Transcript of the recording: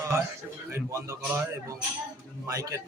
হয়, গেট বন্ধ করা হয় এবং মাইকের।